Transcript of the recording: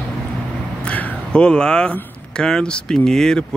Olá, Carlos Pinheiro.